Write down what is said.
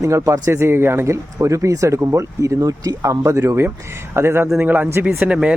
നിങ്ങൾ പർച്ചേസ് ചെയ്യുകയാണെങ്കിൽ ഒരു പീസ് എടുക്കുമ്പോൾ 250 രൂപയും, അതേസമയത്ത് നിങ്ങൾ 5 പീസിന്റെ മേലെ